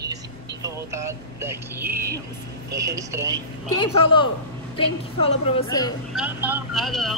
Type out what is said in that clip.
Assim que eu voltar daqui, tô achando estranho. Mas... Quem falou? Quem que falou pra você? Não, nada não.